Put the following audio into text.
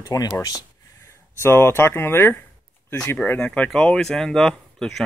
20 horse. So I'll talk to him later. Please keep it redneck like always, and please.